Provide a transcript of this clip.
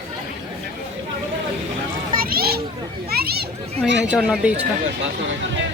અહીંયા જો નદી છે.